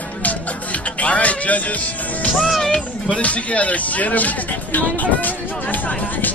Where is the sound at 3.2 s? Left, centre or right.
Left.